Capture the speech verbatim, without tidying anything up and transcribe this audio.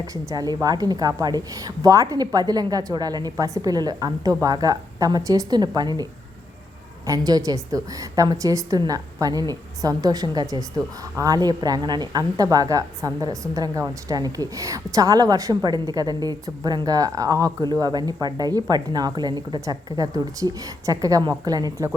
పరిరక్షించాలి, వాటిని కాపాడి వాటిని పదిలంగా చూడాలని పసిపిల్లలు ఎంతో బాగా తమ చేస్తున్న పనిని ఎంజాయ్ చేస్తూ, తమ చేస్తున్న పనిని సంతోషంగా చేస్తూ ఆలయ ప్రాంగణాన్ని అంత బాగా సందర సుందరంగా ఉంచడానికి. చాలా వర్షం పడింది కదండి, శుభ్రంగా ఆకులు అవన్నీ పడ్డాయి. పడిన ఆకులన్నీ కూడా చక్కగా తుడిచి చక్కగా మొక్కలన్నింటిలో.